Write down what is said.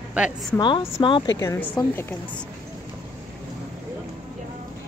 But small, small pickings, slim pickings.